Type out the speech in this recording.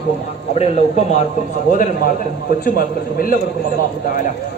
അവിടെയുള്ള ഉപ്പമാർക്കും സഹോദരന്മാർക്കും കൊച്ചുമക്കൾക്കും എല്ലാവർക്കും അല്ലാഹു തആല.